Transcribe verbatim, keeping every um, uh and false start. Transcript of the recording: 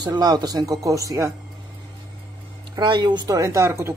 Sen lautasen kokoisia. Raijuusto en tarkoitu.